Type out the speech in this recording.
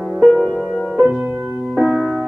(no speech)